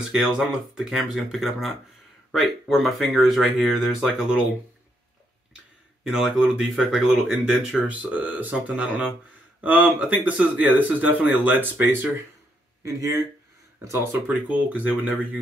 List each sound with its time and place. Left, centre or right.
0.0 s speech: centre
6.0 s speech: centre
13.8 s speech: centre